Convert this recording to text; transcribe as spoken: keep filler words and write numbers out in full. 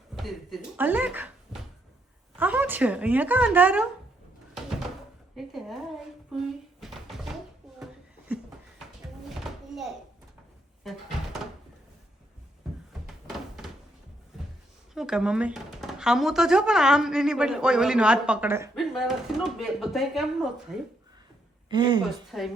ધીરે ધીરે. અલેખ, આ શું છે? અહીંયા કાં અંધારો? એટલે હાય પુઈ. શું કે મમ્મી, હામું તો જો, પણ આમ એની બદલે ઓય ઓલીનો હાથ પકડે. બેન, મારાથી નો બે બધાય કામ નો થાય. હે. એક જ થાય.